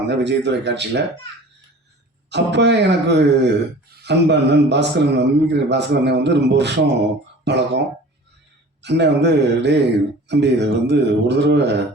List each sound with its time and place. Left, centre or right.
0.1 s a man's voice: right
2.3 s a man's voice: right
8.8 s a man's voice: right